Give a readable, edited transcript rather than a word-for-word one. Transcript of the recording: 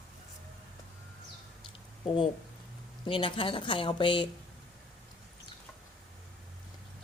ปลูก นี่นะคะ ถ้าใครเอาไป